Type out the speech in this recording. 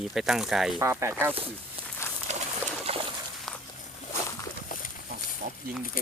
ไปตั้งไกล ปลา8-9 ขีด ป๊อปยิงไป